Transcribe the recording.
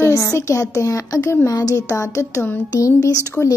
उससे कहते हैं अगर मैं जीता तो तुम 3 बीस्ट को।